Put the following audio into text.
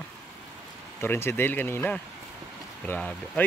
Ito rin si Dale kanina. Grabe. Ay!